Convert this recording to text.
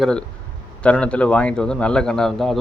தருணத்தில் வாங்கிட்டு வந்து நல்ல கன்னாக இருந்தால் அதுவும்.